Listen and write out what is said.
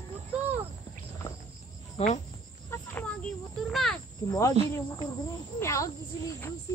Motor. Ha? Asa mo agi motor man? Kimuagi ni motor dire. Yagi sila Juicy.